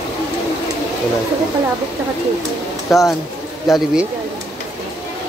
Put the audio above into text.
Wala. Gusto ko palabok tsaka chicken. Saan? Jollibee?